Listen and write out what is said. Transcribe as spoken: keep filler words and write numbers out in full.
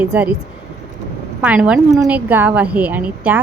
शेजारीच पाणवण म्हणून एक गाव आहे आणि त्या.